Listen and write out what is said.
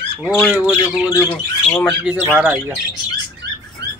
वो देखो, वो देखो, वो मटकी से बाहर आई है।